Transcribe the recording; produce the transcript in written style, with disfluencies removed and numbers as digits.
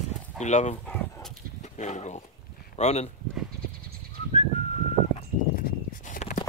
You love him. Here you go. Ronan.